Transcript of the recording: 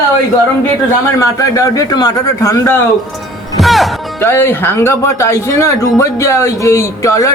ওই গরম দিয়ে একটু জামার মাথায় দাও দিয়ে একটু মাথাটা ঠান্ডা হোক। তাই ওই হাঙ্গা পথ আইসে না ডুবত যা ওই টলার।